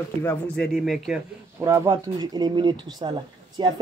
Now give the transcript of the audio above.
Qui va vous aider, mes cœurs, pour avoir toujours éliminé tout ça là. Tu as fait.